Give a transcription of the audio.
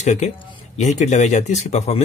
करके यही किट लगाई जाती है। इसकी परफॉर्मेंस।